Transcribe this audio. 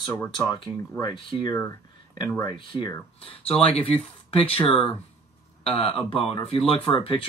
So we're talking right here and right here. So like if you picture a bone, or if you look for a picture